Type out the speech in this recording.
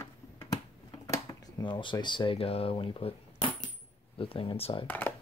And I'll say Sega when you put the thing inside.